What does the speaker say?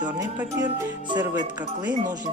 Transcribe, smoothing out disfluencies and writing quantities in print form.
Чорний папір, серветка, клей, ножниці.